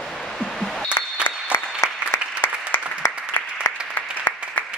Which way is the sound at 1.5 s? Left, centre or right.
Left.